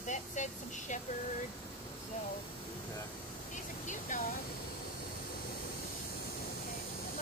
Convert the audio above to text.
Vet said some shepherd, so Okay. He's a cute dog. Okay.